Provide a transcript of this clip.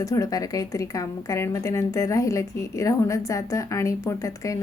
थोडंफार काहीतरी काम, कारण मग ते नंतर राहिलं की राहूनच जातं आणि पोटात काही.